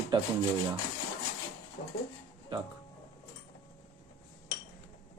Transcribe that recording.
टाकून घेऊया. टाक.